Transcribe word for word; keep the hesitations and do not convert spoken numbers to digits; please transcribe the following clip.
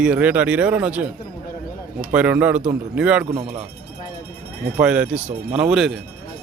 ఈ రేట్ అడిగిరే ఎవరైనా వచ్చి? ముప్పై రెండు అడుగుతుండ్రు. నువ్వే ఆడుకున్నావు మళ్ళా? ముప్పై ఐదు అయితే ఇస్తావు. మన ఊరేది?